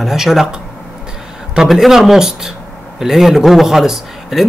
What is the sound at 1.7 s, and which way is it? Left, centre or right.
Speech, centre.